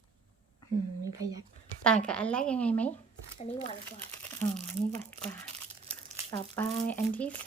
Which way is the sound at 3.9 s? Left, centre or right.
Centre.